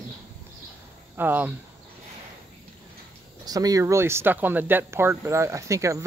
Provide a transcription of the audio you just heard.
Some of you are really stuck on the debt part, but I think I've